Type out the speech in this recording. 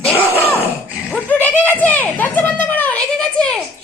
গুড্ডু রেগে গেছে, দরজা বন্ধ করো, রেগে গেছে।